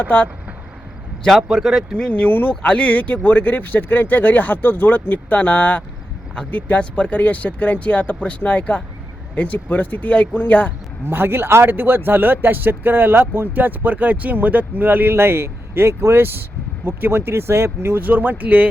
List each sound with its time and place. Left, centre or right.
0.0 s speech: left
1.4 s speech: centre
2.0 s speech: left
11.0 s speech: right
18.0 s speech: right